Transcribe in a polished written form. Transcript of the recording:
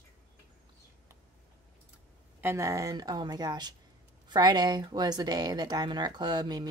And then, oh my gosh, Friday was the day that Diamond Art Club made me